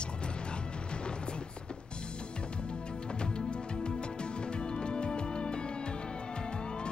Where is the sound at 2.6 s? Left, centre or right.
Left.